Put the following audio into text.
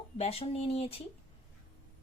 বেসন নিয়ে নিয়েছি।